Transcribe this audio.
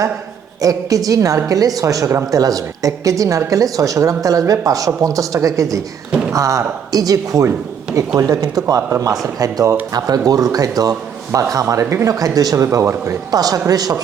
1 KG নারকেলে 600 গ্রাম তেল আসবে। 1 KG নারকেলে 600 গ্রাম তেল আসবে, 550 টাকা কেজি। আর এই যে খৈল, এই খৈলটা কিন্তু আপনার মাছের খাদ্য, আপনার গরুর খাদ্য বা খামারে বিভিন্ন খাদ্য হিসেবে ব্যবহার করে। তো আশা করি সব।